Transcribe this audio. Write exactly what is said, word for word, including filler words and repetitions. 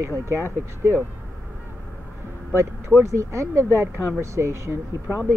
Catholics too. But towards the end of that conversation, he probably